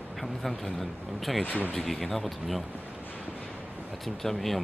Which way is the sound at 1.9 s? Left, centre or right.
Centre.